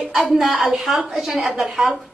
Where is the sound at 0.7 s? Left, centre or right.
Centre.